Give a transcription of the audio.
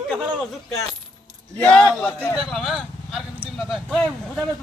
ফেলাবো জুক্কা। ইয়া আল্লাহ, ঠিক দেখলাম। হ্যাঁ, আর কিন্তু দিন না তাই। ওই বুঝাবে।